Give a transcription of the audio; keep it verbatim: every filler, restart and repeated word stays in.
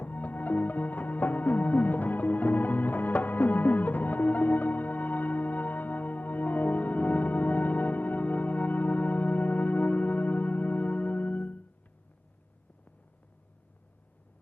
(no speech)